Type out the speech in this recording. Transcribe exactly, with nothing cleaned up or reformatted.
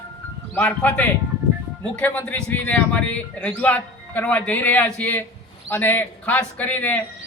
મારફતે મુખ્યમંત્રીશ્રીને અમારી રજૂઆત કરવા જઈ રહ્યા છીએ અને ખાસ કરીને.